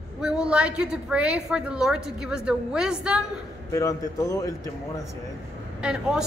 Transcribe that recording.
We would like you to pray for the Lord to give us the wisdom pero ante todo el temor hacia Él. And also.